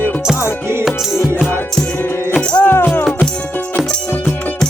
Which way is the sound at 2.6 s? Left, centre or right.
Left.